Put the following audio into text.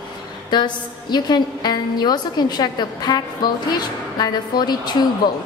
Thus, you also can check the pack voltage, like the 42 volt.